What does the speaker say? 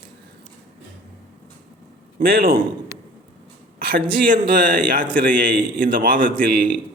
மேலும் ஹஜ்ஜி என்ற யாத்திரையை இந்த மாதத்தில்